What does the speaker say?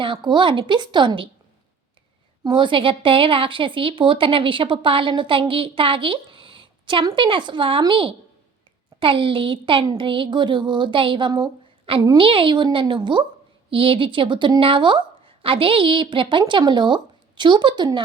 నాకు అనిపిస్తోంది. మోసగత్తె రాక్షసి పూతన విషపు పాలను తాగి చంపిన స్వామి, తల్లి, తండ్రి, గురువు, దైవము అన్నీ అయి ఉన్న నువ్వు ఏది చెబుతున్నావో అదే ఈ ప్రపంచములో చూపుతున్నావు.